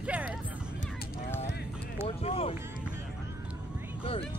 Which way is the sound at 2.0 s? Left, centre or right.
Left.